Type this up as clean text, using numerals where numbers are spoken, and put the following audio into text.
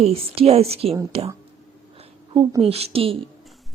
Tasty আইসক্রিমটা, খুব মিষ্টি।